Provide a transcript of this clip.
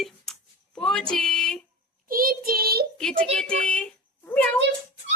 Puchi. Kitty. Kitty kitty.